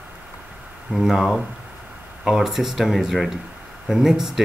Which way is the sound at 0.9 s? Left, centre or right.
Centre.